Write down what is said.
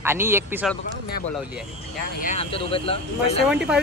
आणि एक पिसळ पकड म्या बोलावली आहे. या आमच्या दोघातलं. 75.